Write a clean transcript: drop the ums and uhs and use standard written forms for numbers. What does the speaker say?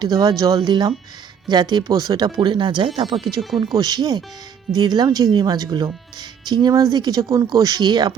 ধোয়া জল দিলাম যাতে পোস্তটা পুড়ে না যায়। তারপর কিছুক্ষণ কষিয়ে দিয়ে দিলাম চিংড়ি মাছগুলো। চিংড়ি মাছ দিয়ে কিছুক্ষণ কষিয়ে।